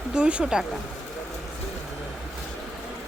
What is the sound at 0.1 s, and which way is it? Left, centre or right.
Speech, centre.